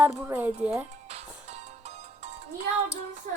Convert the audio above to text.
Buraya diye. Niye olduğunu.